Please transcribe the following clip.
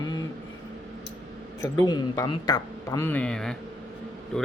สะดุ้งปั๊มกลับปั๊มเนี่ยนะ ดู